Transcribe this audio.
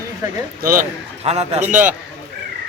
দাদা। থানাতে। দা।